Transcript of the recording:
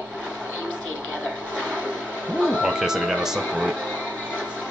You stay together. Ooh, okay, so they gotta separate.